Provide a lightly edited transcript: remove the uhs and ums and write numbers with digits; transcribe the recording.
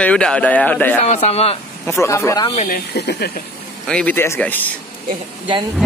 Udah ya. Sama-sama ngevlog. Kameramen ya. Ini BTS guys. Jangan.